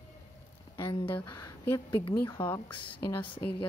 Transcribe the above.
And we have pygmy hogs in our area.